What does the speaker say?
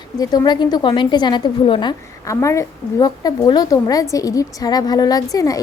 যে তোমরা কিন্তু কমেন্টে জানাতে ভুলো না। আমার ব্লগটা বলো তোমরা যে এডিট ছাড়া ভালো লাগছে না।